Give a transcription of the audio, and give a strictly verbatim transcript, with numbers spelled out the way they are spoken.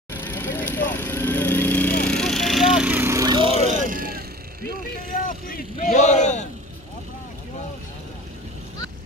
Nuk e japim dorën! Nuk e japim dorën!